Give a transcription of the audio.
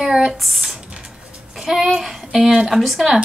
Carrots. Okay, and I'm just gonna